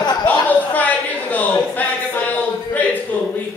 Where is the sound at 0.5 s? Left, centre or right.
Centre.